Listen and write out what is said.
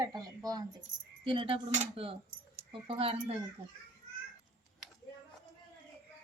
పెట్టాలి, బాగుంటాయి. తినేటప్పుడు మనకు ఉప్పు కారం తగులుతుంది.